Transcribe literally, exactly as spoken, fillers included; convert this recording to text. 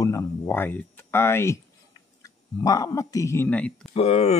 Ng white ay mamatihin na ito.